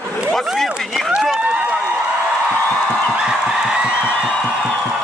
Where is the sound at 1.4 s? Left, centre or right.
Right.